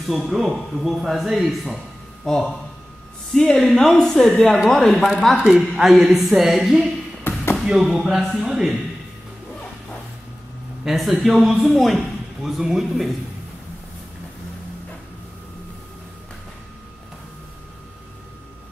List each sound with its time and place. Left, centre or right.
0.0 s speech: centre
7.3 s a sound: left
7.6 s speech: centre
10.8 s speech: centre